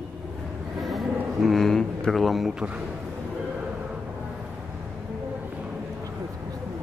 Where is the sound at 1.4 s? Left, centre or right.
Centre.